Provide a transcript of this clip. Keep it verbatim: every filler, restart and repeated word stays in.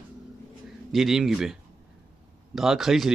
Dediğim gibi daha kaliteli.